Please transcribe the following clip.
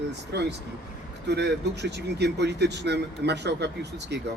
Stroński, który był przeciwnikiem politycznym marszałka Piłsudskiego.